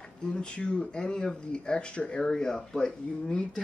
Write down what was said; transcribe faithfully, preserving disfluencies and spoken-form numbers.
into any of the extra area, but you need to